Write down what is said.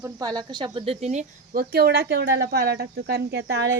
आपण पाला कशा पद्धतीने व केवढा केवढाला पाला टाकतो, कारण की आता आळ्या.